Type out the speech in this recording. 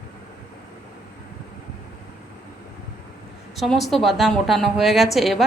সমস্ত বাদাম ওঠানো হয়ে গেছে। এবার